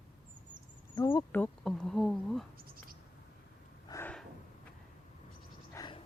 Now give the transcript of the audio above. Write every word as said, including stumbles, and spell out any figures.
ดกดกโอ้โห